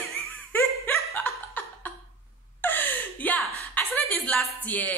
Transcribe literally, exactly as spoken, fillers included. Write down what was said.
Yeah, I started this last year.